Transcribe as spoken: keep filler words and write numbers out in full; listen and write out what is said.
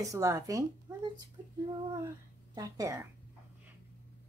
Is loving. Well, let's put a little dot there.